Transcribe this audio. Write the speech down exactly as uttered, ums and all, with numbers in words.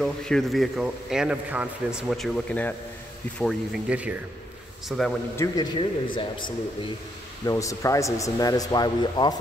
Hear the vehicle, and have confidence in what you're looking at before you even get here. So that when you do get here, there's absolutely no surprises, and that is why we offer.